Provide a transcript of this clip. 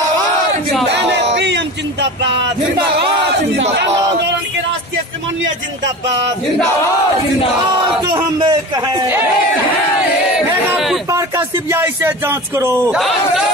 जिंदाबाद। जिंदाबाद जिंदाबाद। आंदोलन के राष्ट्रीय समन्वय जिंदाबाद जिंदाबाद जिंदाबाद। तो हम एक हैं। Mega food park का सीबीआई से जांच करो।